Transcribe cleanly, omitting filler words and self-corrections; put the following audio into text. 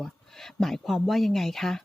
หมายความว่ายังไงคะ